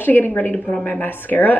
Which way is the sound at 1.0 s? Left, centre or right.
Left.